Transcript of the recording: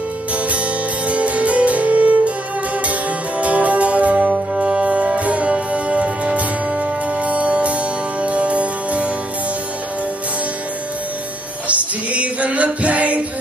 Steve in the paper.